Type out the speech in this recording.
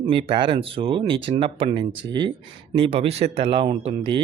మీ parents నీ చిన్నప్పటి నుంచి నీ భవిష్యత్ ఎలా ఉంటుంది,